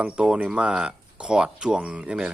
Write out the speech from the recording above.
างโตนี่มาคลอดช่วงจั่งใด